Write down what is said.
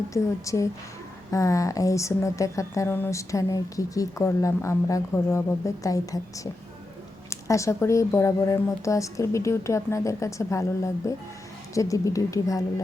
হচ্ছে এই সুন্নতে খাতনার অনুষ্ঠানের কি কি করলাম আমরা ঘরোয়াভাবে তাই থাকছে। আশা করি বরাবরের মতো আজকের ভিডিওটি আপনাদের কাছে ভালো লাগবে। যদি ভিডিওটি ভালো লাগে।